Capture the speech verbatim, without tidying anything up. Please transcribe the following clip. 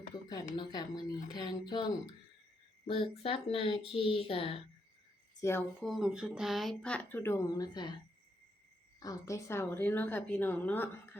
ทุกท่านเนาะค่ะมื้อนี้ทางช่อง เบิกทรัพย์นาคีค่ะ เสี่ยวโค้งสุดท้ายพระธุดงค์นะคะ เอาแต่เสาเลยเนาะค่ะพี่น้องเนาะค่ะ